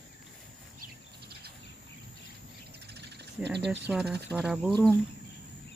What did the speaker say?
Masih ada suara-suara burung.